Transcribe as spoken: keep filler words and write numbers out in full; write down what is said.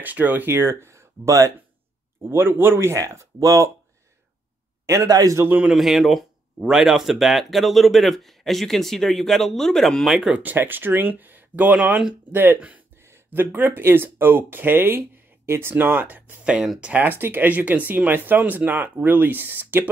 Dextro here, but what, what do we have? Well, anodized aluminum handle right off the bat. Got a little bit of, as you can see there, you've got a little bit of micro texturing going on that the grip is okay. It's not fantastic. As you can see, my thumb's not really skipping.